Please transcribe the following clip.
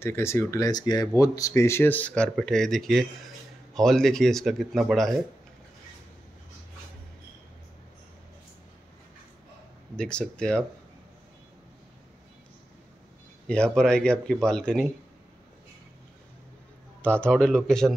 कैसे यूटिलाइज़ किया है, बहुत स्पेशियस कारपेट है। देखिए हॉल देखिए इसका कितना बड़ा है, देख सकते हैं आप। यहाँ पर आएगी आपकी बालकनी। ताथवडे लोकेशन।